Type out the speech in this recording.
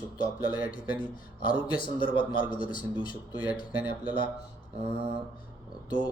शकतो, आपल्याला या ठिकाणी आरोग्यासंदर्भात मार्गदर्शन देऊ शकतो. या ठिकाणी आपल्याला तो.